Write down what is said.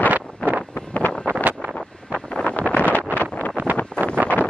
(no speech)